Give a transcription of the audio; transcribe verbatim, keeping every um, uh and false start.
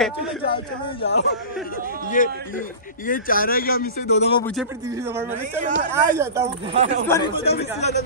चलो जाओ चलो जाओ। ये ये ये चाह रहा है कि हम इससे दो दो को पूछे, फिर तीसरी दफा बोले चलो मैं आ जाता हूँ। इसको नहीं पता।